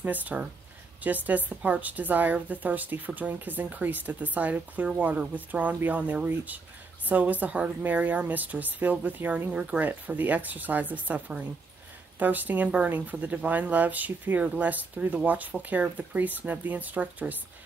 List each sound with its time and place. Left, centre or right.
0.0 s speech: right